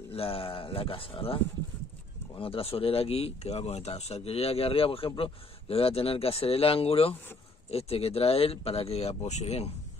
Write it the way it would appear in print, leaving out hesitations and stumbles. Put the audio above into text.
La casa, ¿verdad? Con otra solera aquí que va a conectar. O sea, que llega aquí arriba, por ejemplo, le voy a tener que hacer el ángulo este que trae él para que apoye bien.